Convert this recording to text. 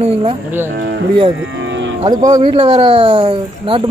பண்ணுவீங்களா? முடியாது. முடியாது. அது போக வீட்டில் வேறு நாட்டு.